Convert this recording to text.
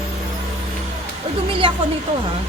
Uy, bumili ako nito ha.